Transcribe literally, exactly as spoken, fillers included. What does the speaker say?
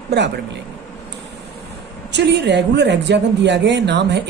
बराबर मिलेंगे। चलिए रेगुलर हेक्सागन दिया गया है, नाम है।